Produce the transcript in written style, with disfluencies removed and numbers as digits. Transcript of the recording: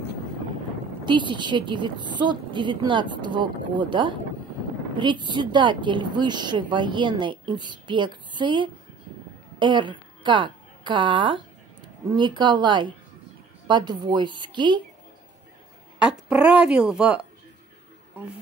1919 года председатель Высшей военной инспекции РКК Николай Подвойский отправил во